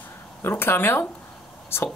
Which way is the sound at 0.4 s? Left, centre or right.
Left.